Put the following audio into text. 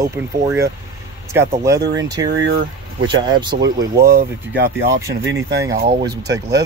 Open for you. It's got the leather interior, which I absolutely love. If you got the option of anything, I always would take leather.